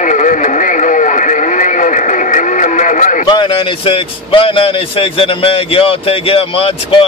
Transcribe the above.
And the big horse, and you ain't gonna speak to him that way. Bye 96, bye 96 in the mag, y'all take care, Mod Squad.